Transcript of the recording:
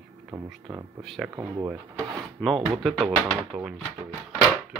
Потому что по-всякому бывает. Но вот это вот оно того не стоит. То